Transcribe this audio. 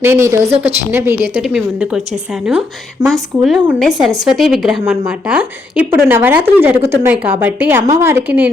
నేను ఈరోజు ఒక చిన్న వీడియోతోటి మీ ముందుకు వచ్చేసాను. మా స్కూల్లో ఉండే సరస్వతి విగ్రహం అనమాట. ఇప్పుడు నవరాత్రులు జరుగుతున్నాయి కాబట్టి అమ్మవారికి నేను